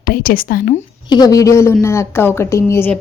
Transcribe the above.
Try చేస్తాను. ఇక వీడియోలో ఉన్నది అక్క ఒకటి మీరు.